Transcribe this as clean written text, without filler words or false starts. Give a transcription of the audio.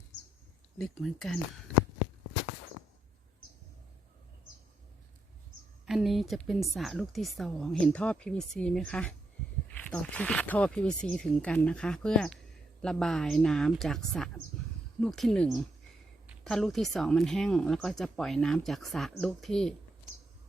ลึกเหมือนกัน อันนี้จะเป็นสระลูกที่สองเห็นท่อ PVC ไหมคะ ต่อท่อ PVC ถึงกันนะคะ เพื่อระบายน้ำจากสระลูกที่หนึ่ง ถ้าลูกที่สองมันแห้ง แล้วก็จะปล่อยน้ำจากสระลูกที่